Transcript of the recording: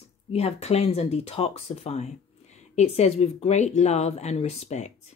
You have cleanse and detoxify. It says with great love and respect.